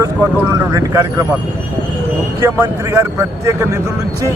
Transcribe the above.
నియోజకవర్గంలో ఉన్న రెండు కార్యక్రమాలు ముఖ్యమంత్రి గారి ప్రత్యేక నిధుల నుంచి.